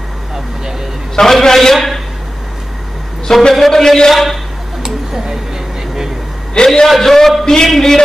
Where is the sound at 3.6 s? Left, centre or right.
Centre.